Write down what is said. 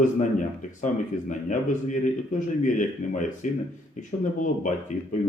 Знання, так само, як і знання без віри, у той же мірі, як немає сина, якщо не було батька, відповідно.